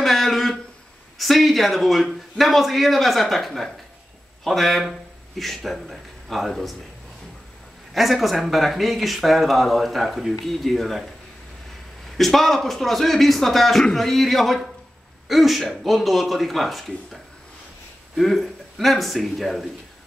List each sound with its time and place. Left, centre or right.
0.0 s a sound: centre
1.1 s speech: centre
7.9 s speech: centre
12.2 s speech: centre